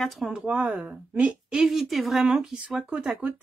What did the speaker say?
endroits. Mais évitez vraiment qu'ils soient côte à côte.